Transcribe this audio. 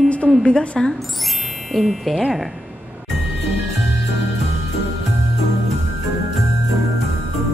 Itong bigas, ha? In fair.